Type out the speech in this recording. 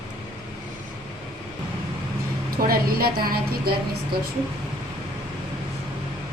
થોડા લીલા ધાણાથી ગાર્નિશ કરશું.